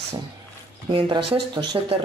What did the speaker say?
Mientras esto se te